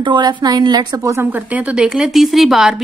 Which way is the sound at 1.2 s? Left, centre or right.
Right.